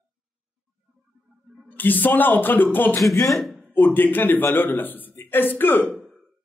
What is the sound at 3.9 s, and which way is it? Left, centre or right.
Speech, left.